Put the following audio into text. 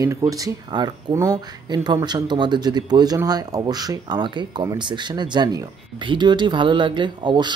And করছি। আর কোনো information তোমাদের যদি প্রয়োজন হয়, অবশ্যই আমাকে কমেন্ট সেকশানে জানিও। ভিডিওটি ভালো লাগলে অবশ্যই।